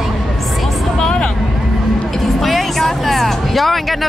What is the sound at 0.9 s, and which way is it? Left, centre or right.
Speech, centre.